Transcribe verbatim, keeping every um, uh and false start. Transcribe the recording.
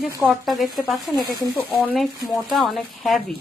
যে কটটা দেখতে পাচ্ছেন, এটা কিন্তু অনেক মোটা, অনেক হ্যাভি।